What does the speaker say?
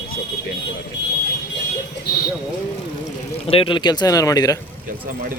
ಪುಟ್ಟಿ ಏನು ಕೊಡೋಕ್ಕೆ. ಅಂದರೆ ಇವರಲ್ಲಿ ಕೆಲಸ ಏನಾರು ಮಾಡಿದ್ದೀರಾ? ಕೆಲಸ ಮಾಡಿ.